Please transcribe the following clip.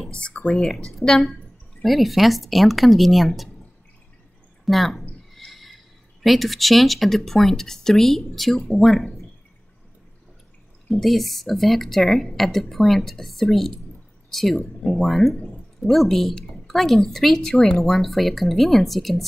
squared. Done. Very fast and convenient. Now, rate of change at the point 3, 2, 1. This vector at the point 3, 2, 1 will be plugging 3, 2, and 1 for your convenience. You can